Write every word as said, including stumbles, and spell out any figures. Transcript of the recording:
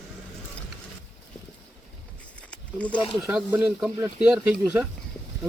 તો મિત્રો, આપણું શાક બનીને કમ્પ્લીટ તૈયાર થઈ ગયું છે.